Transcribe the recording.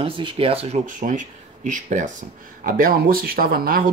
Que essas locuções expressam. A bela moça estava na